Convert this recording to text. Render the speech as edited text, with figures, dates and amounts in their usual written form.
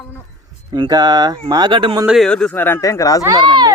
ఇంకా మాకంటే ముందుగా ఎవరు తీసుకున్నారంటే ఇంకా రాజ్కుమార్ అండి.